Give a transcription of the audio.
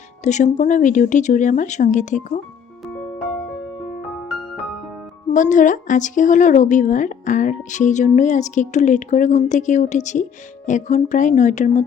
তো সম্পূর্ণ ভিডিওটি জুড়ে আমার সঙ্গে থেকো। বন্ধুরা, আজকে হলো রবিবার, আর সেই জন্যই আজকে একটু লেট করে ঘুম থেকে উঠেছি। এখন প্রায় 9টার মতো।